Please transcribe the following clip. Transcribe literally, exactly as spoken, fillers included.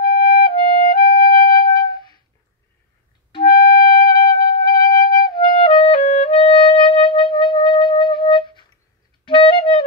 (no speech)